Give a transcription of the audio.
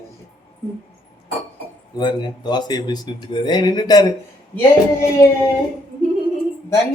பாருங்க, தோசை எப்படி சுட்டுருக்காரு. ஏய், நின்னுட்டாரு. ஏ.